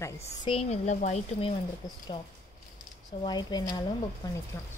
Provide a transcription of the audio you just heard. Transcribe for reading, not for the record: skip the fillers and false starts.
Price. Same இதில் ஒயிட்டுமே வந்திருக்கு stock. So white வேணாலும் புக் பண்ணிக்கலாம்.